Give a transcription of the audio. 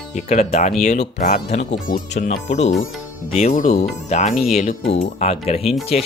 ఇక్కడ దానియేలు ప్రార్థనకు కూర్చున్నప్పుడు దేవుడు దానియేలుకు ఆ గ్రహించే